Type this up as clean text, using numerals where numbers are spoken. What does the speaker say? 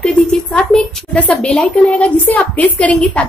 कर दीजिए। साथ में एक छोटा सा बेल आइकन आएगा जिसे आप प्रेस करेंगे ताकि।